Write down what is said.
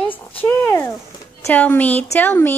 It's true. Tell me, tell me.